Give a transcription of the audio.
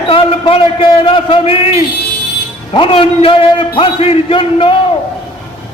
পার্কের আসামি ধনঞ্জয়ের ফাঁসির জন্য।